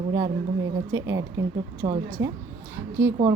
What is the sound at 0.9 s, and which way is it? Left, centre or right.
Speech, right.